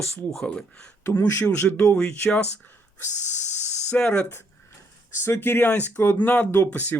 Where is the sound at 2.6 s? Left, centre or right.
Left.